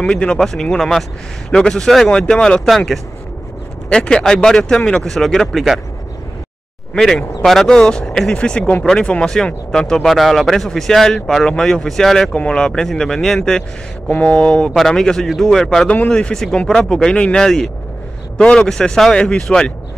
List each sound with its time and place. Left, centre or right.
0.0 s speech: centre
2.6 s speech: centre
6.9 s speech: centre
15.9 s speech: left